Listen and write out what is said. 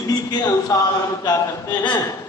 विधि के अनुसार हम क्या करते हैं?